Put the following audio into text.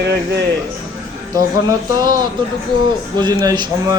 তখনও তো অতটুকু বুঝি নাই সময়।